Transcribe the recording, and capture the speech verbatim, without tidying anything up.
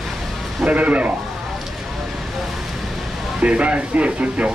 帅哥你来无？袂歹，你会尊重。